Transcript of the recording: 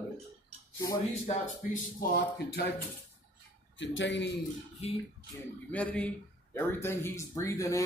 So what he's got is a piece of cloth containing heat and humidity, everything he's breathing in.